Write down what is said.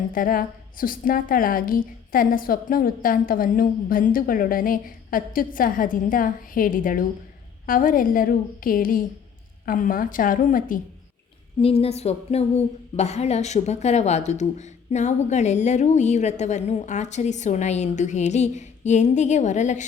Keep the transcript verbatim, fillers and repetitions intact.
ನಂತರ ಸುಸ್ನಾತಳಾಗಿ ತನ್ನ ಸ್ವಪ್ನ ವೃತ್ತಾಂತವನ್ನು ಬಂಧುಗಳೊಡನೆ ಅತ್ಯುತ್ಸಾಹದಿಂದ ಹೇಳಿದಳು. ಅವರೆಲ್ಲರೂ ಕೇಳಿ, ಅಮ್ಮ ಚಾರುಮತಿ, ನಿನ್ನ ಸ್ವಪ್ನವು ಬಹಳ ಶುಭಕರವಾದುದು. ನಾವುಗಳೆಲ್ಲರೂ ಈ ವ್ರತವನ್ನು ಆಚರಿಸೋಣ ಎಂದು ಹೇಳಿ ಎಂದಿಗೆ ವರಲಕ್ಷ್ಮೀ.